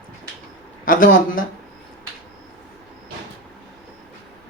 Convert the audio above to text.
అర్థమవుతుందా?